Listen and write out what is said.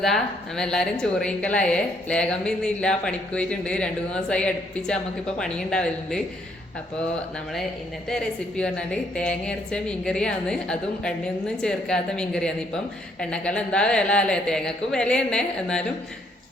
അതാ നമ്മെല്ലാവരും ചോറിക്കലായേ. ലേഖമ്മ ഇന്നില്ല, പണിക്ക് പോയിട്ടുണ്ട്. 2-3 ദിവസമായി അടുപ്പിച്ച് നമുക്കിപ്പോൾ പണിയുണ്ടാവലുണ്ട്. അപ്പോൾ നമ്മളെ ഇന്നത്തെ റെസിപ്പി പറഞ്ഞാൽ തേങ്ങ അരച്ച മീൻകറിയാണ്. അതും എണ്ണയൊന്നും ചേർക്കാത്ത മീൻകറിയാണ്. ഇപ്പം എണ്ണക്കെല്ലാം എന്താ വില അല്ലേ, തേങ്ങക്കും വില തന്നെ. എന്നാലും